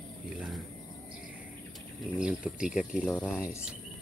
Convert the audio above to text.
Bilang ini untuk 3 kilo rice.